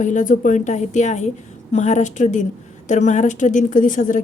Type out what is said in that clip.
पहिला जो पॉईंट आहे ते आहे महाराष्ट्र दिन. तर महाराष्ट्र दिन कधी साजरा